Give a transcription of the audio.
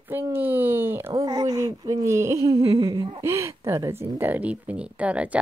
이쁜이, 오구 이쁜이. 떨어진다, 우리 이쁜이. 떨어져.